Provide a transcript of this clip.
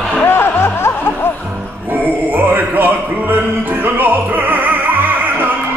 Oh, I got plenty of nothing.